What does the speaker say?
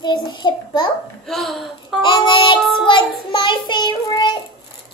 There's a hippo. And the next one's my favorite.